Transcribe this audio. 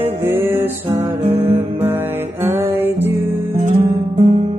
This heart of mine, I do.